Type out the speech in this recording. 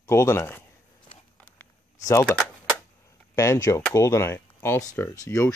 GoldenEye, Zelda, Banjo, GoldenEye, All-Stars, Yoshi.